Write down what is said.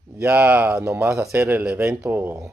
Ya nomás hacer el evento.